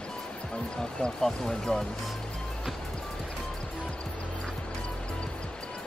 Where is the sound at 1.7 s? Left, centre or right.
Centre.